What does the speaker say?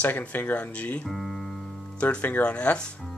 Second finger on G, third finger on F.